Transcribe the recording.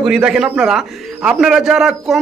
দেখেন আপনারা যারা কম।